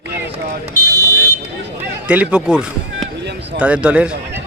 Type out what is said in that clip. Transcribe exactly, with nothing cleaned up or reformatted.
তেলিপুকুর তাদের দলের।